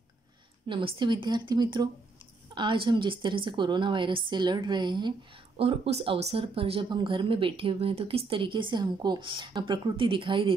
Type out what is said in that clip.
नमस्ते विद्यार्थी मित्रों, आज हम जिस तरह से कोरोना वायरस से लड़ रहे हैं और उस अवसर पर जब हम घर में बैठे हुए हैं तो किस तरीके से हमको प्रकृति दिखाई देती।